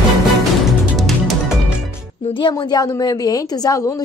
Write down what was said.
No Dia Mundial do Meio Ambiente, os alunos